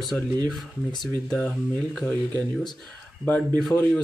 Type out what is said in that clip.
Also leaf mixed with the milk you can use. But before